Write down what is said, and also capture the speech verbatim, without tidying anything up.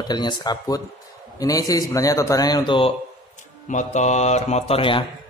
Modelnya serabut. Ini sih sebenarnya tutorialnya untuk motor-motor ya.